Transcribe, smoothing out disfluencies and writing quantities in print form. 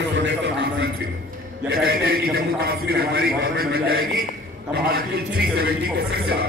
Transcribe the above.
का कॉन्फ्रेंस या कहते हैं कि जम्मू कश्मीर हमारी गवर्नमेंट बन जाएगी, हम आर्टिकल 370 को फिर से।